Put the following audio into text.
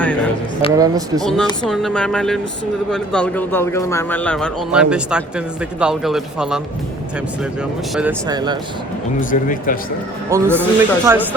Aynen. Mermerler nasıl kesilmiş? Ondan sonra mermerlerin üstünde de böyle dalgalı dalgalı mermerler var. Onlar da işte Akdeniz'deki dalgaları falan temsil ediyormuş. Böyle şeyler. Onun üzerindeki taşlar. Onun üstündeki taşlar.